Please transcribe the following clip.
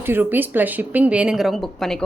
₹50 plus shipping. வேணுங்கிறவங்க book பண்ணிக்கோ.